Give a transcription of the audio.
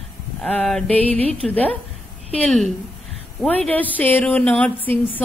Daily to the hill. Why does Sheru not sing